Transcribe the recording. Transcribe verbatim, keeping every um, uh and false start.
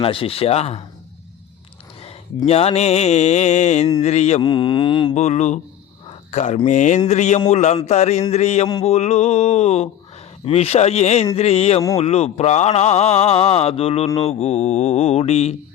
నా శిష్య, జ్ఞానేంద్రియంబులు కర్మేంద్రియములంతరింద్రియంబులు విషయేంద్రియములు ప్రాణాదులును గూడి.